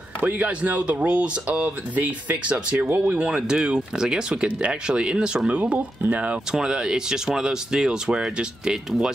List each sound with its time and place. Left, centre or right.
0.2 s speech: right
3.2 s speech: centre
6.5 s speech: centre